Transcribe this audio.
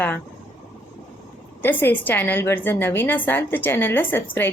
तसेच चॅनलवर जर नवीन असाल तर चॅनलला सबस्क्राईब.